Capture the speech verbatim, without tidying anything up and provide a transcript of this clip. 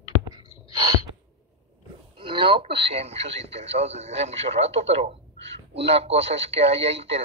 No, pues sí hay muchos interesados desde hace mucho rato, pero una cosa es que haya interés.